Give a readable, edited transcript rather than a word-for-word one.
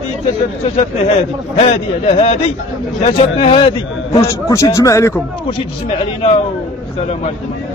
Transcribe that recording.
جاتنا هادي على هادي، جاتنا هادي. كلشي تجمع عليكم. كلشي تجمع علينا والسلام عليكم.